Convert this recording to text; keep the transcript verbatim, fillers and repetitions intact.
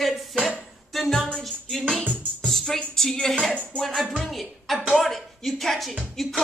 Fed, the knowledge you need straight to your head. When I bring it, I brought it. You catch it, you caught.